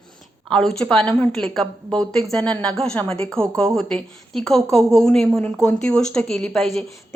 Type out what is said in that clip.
आळूचे पानं म्हटले का बहुतेक जणांना घशामध्ये खवखव होते. ती खवखव होऊ नये म्हणून कोणती गोष्ट केली पाहिजे?